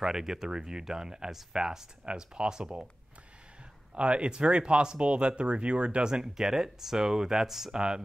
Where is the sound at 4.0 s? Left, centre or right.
Right.